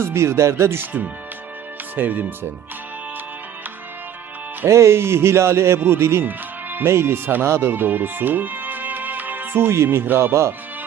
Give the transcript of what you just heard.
Bir derde düştüm, sevdim seni. Ey hilali ebru dilin, meyli sanadır doğrusu. Suyi mihraba.